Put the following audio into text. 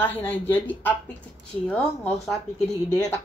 Nyalahin aja di api kecil, nggak usah api gede-gede.